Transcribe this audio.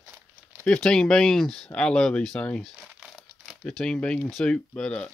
15 beans. I love these things. 15 bean soup, but